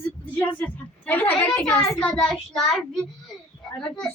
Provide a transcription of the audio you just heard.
Zıplayacağız zaten. Evet, Ayberk de gelsin. Arkadaşlar.